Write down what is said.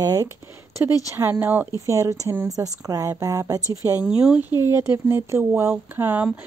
To the channel if you're a returning subscriber, but if you're new here, you're definitely welcome.